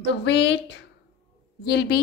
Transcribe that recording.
The weight will be